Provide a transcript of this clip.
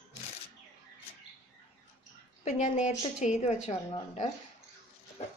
ഇപ്പം ഞാൻ നേരത്തെ ചെയ്തു വെച്ച ഒരെണ്ണമുണ്ട്.